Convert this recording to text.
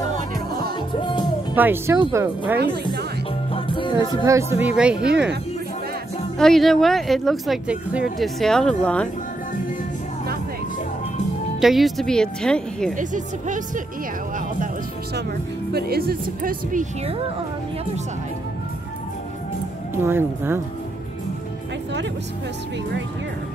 By showboat, right? Probably not. It was supposed to be right here. Oh, you know what? It looks like they cleared this out a lot. Nothing. There used to be a tent here. Is it supposed to? Yeah, well, that was for summer. But is it supposed to be here or on the other side? Well, I don't know. I thought it was supposed to be right here.